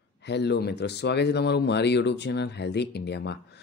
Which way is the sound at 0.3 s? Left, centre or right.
Left.